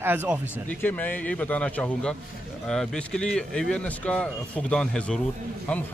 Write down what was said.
As officer. देखिए, मैं यही बताना चाहूँगा, बेसिकली अवेयरनेस का फुकदान है ज़रूर। हम।